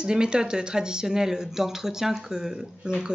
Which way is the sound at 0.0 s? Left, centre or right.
Right.